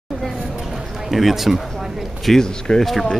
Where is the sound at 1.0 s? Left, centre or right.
Centre.